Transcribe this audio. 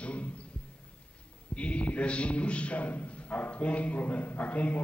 Y les induzcan a comprometer.